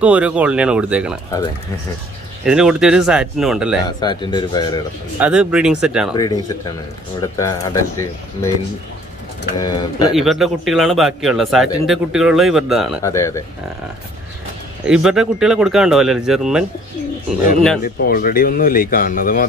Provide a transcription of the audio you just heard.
ഓരോ കോളനിയാണ് കൊടുത്തേക്കണത്. അതെ. ഇതിന് കൊടുത്തൊരു സാറ്റിനും ഉണ്ടല്ലേ? സാറ്റിന്റെ ഒരു പെയർ കിടപ്പുണ്ട്. അത് ബ്രീഡിംഗ് സെറ്റ് ആണോ? ബ്രീഡിംഗ് സെറ്റ് ആണ്. ഇവിടുത്തെ അഡൽട്ട് മെയിൻ. ഇവരുടെ കുട്ടികളാണ് ബാക്കിയുള്ളത്. സാറ്റിന്റെ കുട്ടികളുള്ള ഇവരുടെതാണ്. അതെ അതെ. ഇവരുടെ കുട്ടികളെ കൊടുക്കാനുണ്ടോ അല്ലേ? ജർമ്മൻ ഇപ്പൊ ഓൾറെഡി ഒന്നുമില്ല, ഈ കാണുന്നത്.